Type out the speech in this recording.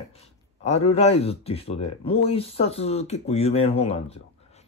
アル・ライズっていう人で、もう一冊結構有名な本があるんですよ。